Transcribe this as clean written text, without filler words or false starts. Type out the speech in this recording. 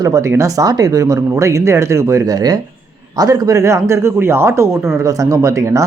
பார்த்தீங்கன்னா சாட்டை துரைமுருகன் கூட இந்த இடத்துக்கு போயிருக்காரு. அதற்கு பிறகு அங்கே இருக்கக்கூடிய ஆட்டோ ஓட்டுநர்கள் சங்கம் பார்த்தீங்கன்னா